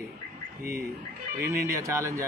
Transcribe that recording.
ఈ green India challenge.